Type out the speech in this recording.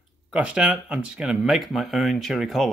Gosh damn it, I'm just going to make my own cherry cola.